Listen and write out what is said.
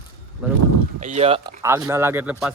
બરોબર? અહીંયા આગ ના લાગે એટલે.